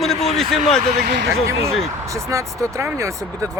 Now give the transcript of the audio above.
Не було 18, як він пішов Йому служити. 16 травня ось буде.